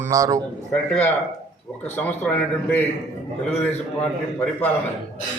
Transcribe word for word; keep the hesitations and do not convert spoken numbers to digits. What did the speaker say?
ఉన్నారు. కరెక్ట్గా ఒక సంవత్సరం అయినటువంటి తెలుగుదేశం పార్టీ పరిపాలన.